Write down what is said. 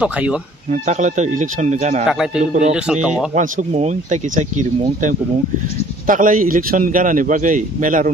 To khaio. Taklai to election gana. Taklai to election tongo. Wansukmung tei kisa kirimung tei kumung. Taklai election ganani bagwi mela rok.